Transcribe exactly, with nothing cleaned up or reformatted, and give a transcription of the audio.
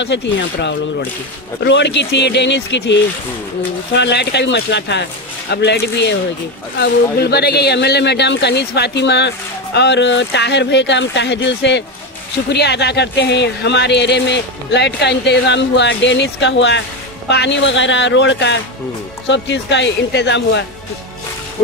से थी यहाँ प्रॉब्लम रोड की, रोड की थी, ड्रेनेज की थी, थोड़ा लाइट का भी मसला था, अब लाइट भी ये होगी। अब गुलबर्गा के एमएलए मैडम कनीज फातिमा और ताहिर भाई का हम ताहे दिल से शुक्रिया अदा करते हैं। हमारे एरिया में लाइट का इंतजाम हुआ, ड्रेनेज का हुआ, पानी वगैरह, रोड का, सब चीज़ का इंतजाम हुआ।